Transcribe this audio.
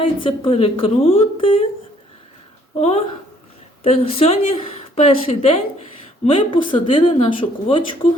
Перекрути. О, так сьогодні перший день ми посадили нашу квочку.